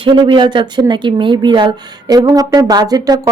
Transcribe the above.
ছেলে বিড়াল চাচ্ছেন নাকি মেয়ে বিড়াল, এবং আপনার বাজেটটা।